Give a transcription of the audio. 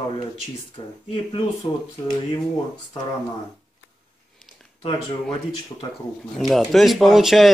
Чистка. И плюс вот его сторона. Также выводить что-то крупное. Да, то есть получается.